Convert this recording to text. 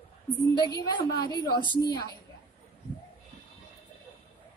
जिंदगी में हमारी रोशनी आई है।